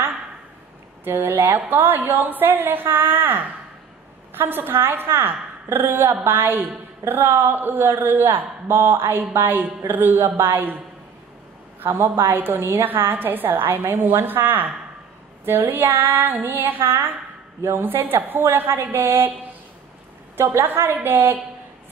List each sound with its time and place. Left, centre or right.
1.0 s a woman's voice: right
11.8 s a woman's voice: right
15.4 s female singing: right
17.6 s a woman's voice: right
20.3 s a woman's voice: right